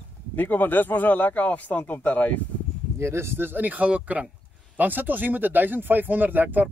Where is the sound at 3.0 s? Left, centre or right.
Right.